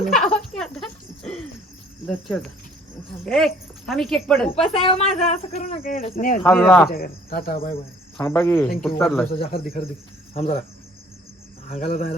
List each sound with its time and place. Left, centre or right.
0.0 s a sound: centre
0.5 s cricket: centre
3.2 s speech: centre
4.7 s speech: centre
6.4 s speech: centre
6.9 s cricket: left
8.2 s speech: centre
9.3 s speech: left
11.7 s speech: left